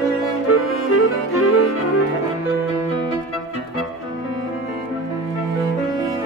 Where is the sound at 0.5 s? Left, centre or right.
Left.